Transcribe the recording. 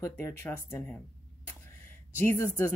Put their trust in him. Jesus does